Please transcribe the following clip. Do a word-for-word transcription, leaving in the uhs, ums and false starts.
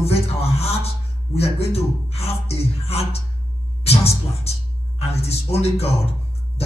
Our heart. We are going to have a heart transplant, and it is only God.